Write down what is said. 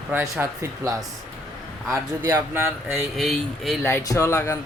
প্রায় 7 fit plus. আর যদি আপনার এই এই এই লাইট সহ লাগান।